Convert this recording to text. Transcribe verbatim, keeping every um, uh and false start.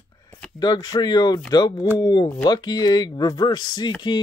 Dugtrio, Dubwool, Lucky Egg, Reverse Seaking.